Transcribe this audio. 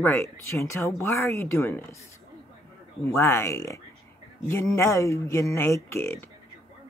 Right, Chantel, why are you doing this? Why? You know you're naked.